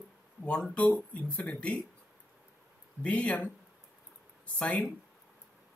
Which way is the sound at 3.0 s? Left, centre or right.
Centre.